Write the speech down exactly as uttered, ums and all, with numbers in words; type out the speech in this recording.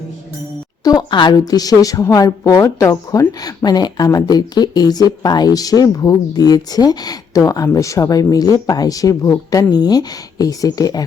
তো আরতি শেষ হওয়ার পর তখন মানে আমাদেরকে এই যে পায়েসের ভোগ দিয়েছে, তো আমরা সবাই মিলে পায়েসের ভোগটা নিয়ে এই সেটে।